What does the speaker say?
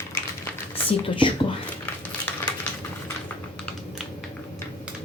Сіточку.